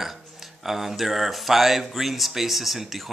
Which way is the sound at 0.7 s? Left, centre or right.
Centre.